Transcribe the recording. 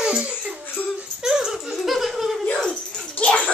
No. Get.